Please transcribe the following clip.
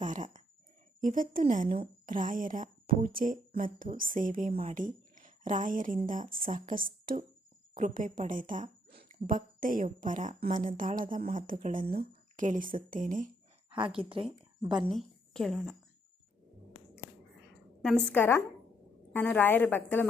ನಮಸ್ಕಾರ. ಇವತ್ತು ನಾನು ರಾಯರ ಪೂಜೆ ಮತ್ತು ಸೇವೆ ಮಾಡಿ ರಾಯರಿಂದ ಸಾಕಷ್ಟು ಕೃಪೆ ಪಡೆದ ಭಕ್ತೆಯೊಬ್ಬರ ಮನದಾಳದ ಮಾತುಗಳನ್ನು ಕೇಳಿಸುತ್ತೇನೆ. ಹಾಗಿದ್ರೆ ಬನ್ನಿ ಕೇಳೋಣ. ನಮಸ್ಕಾರ, ನಾನು ರಾಯರ ಭಕ್ತಳ.